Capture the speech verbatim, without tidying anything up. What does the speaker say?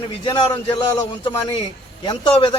విజయనగరం జిల్లాలో ఉంచమని ఎంతో విధంగా.